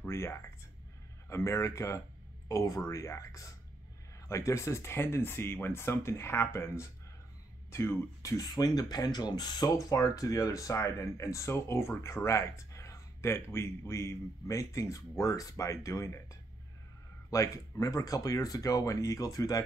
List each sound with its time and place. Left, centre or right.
0.0 s a sound: left
1.3 s speech: left
8.5 s speech: left